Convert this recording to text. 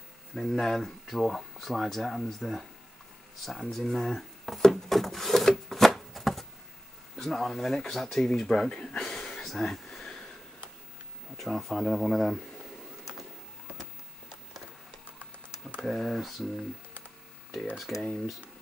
And in there, the drawer slides out and there's the Saturns in there. It's not on in a minute because that TV's broke. So I'll try and find another one of them. Up here, some DS games.